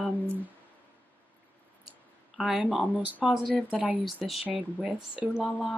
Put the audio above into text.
I'm almost positive that I used this shade with Ulala.